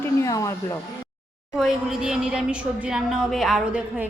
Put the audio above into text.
Continue আমার blog. তো এগুলি দিয়ে নিরামিষ সবজি রান্না হবে। আরও দেখো।